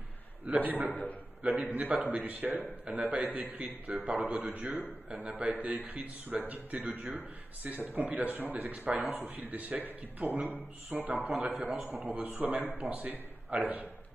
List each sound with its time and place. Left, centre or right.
0.5 s a man's voice: right